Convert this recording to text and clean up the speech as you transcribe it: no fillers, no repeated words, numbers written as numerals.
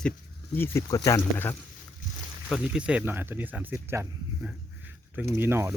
20กว่าจันนะครับ ต้นนี้พิเศษหน่อยต้นนี้30จันนะ ซึ่งมีหน่อ